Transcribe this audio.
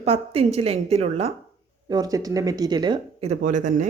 10 inch ലെങ്തിലുള്ള ജോർജറ്റിന്റെ material ഇതുപോലെ തന്നെ.